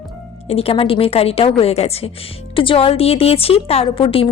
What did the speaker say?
এদিকে আমার ডিমের কারিটাও হয়ে গেছে, একটু জল দিয়ে দিয়েছি, তার উপর ডিম।